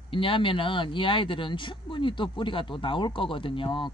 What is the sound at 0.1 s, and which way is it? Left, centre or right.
Speech, left.